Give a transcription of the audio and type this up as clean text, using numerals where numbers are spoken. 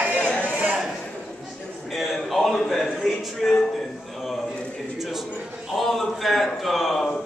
And all of that hatred and just all of that.